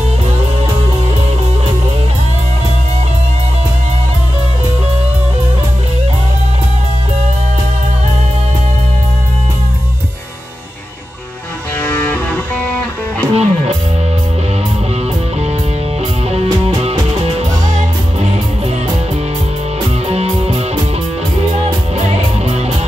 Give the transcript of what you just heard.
Right to please.